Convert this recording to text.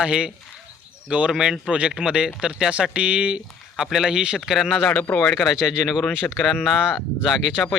आहे गव्हर्मेंट प्रोजेक्टमध्ये, तर त्यासाठी आपल्याला ही शेतकऱ्यांना झाडं प्रोव्हाइड करायची आहेत, जेणेकरून शेतकऱ्यांना जागेच्या.